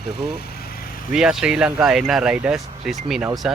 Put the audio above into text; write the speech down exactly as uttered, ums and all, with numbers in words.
We are Sri Lanka N R Riders, Rizmi Naushad.